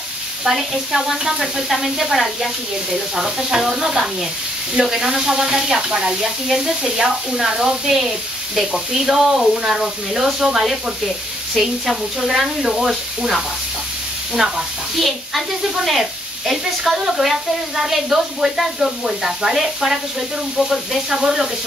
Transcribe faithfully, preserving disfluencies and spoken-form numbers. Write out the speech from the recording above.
¿Vale? Es que aguantan perfectamente para el día siguiente. Los arroces al horno también. Lo que no nos aguantaría para el día siguiente sería un arroz de, de cocido o un arroz meloso, ¿vale? Porque se hincha mucho el grano y luego es una pasta. Una pasta. Bien, antes de poner el pescado lo que voy a hacer es darle dos vueltas, dos vueltas, ¿vale? Para que suelten un poco de sabor lo que son.